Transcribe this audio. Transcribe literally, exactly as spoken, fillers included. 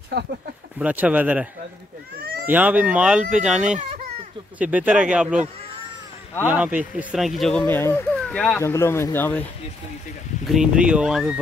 बड़ा अच्छा वेदर है। यहाँ पे माल पे जाने से बेहतर है कि आप लोग यहाँ पे इस तरह की जगहों में आएँ, जंगलों में जहाँ पे ग्रीनरी हो, वहाँ पे।